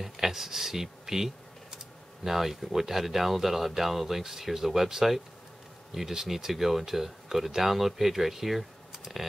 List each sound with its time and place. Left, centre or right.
0.0 s speech: centre